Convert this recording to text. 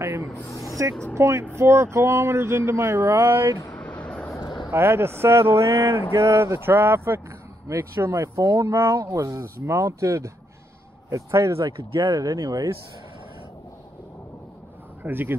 I am 6.4 kilometers into my ride. I had to settle in and get out of the traffic, make sure my phone mount was mounted as tight as I could get it anyways. As you can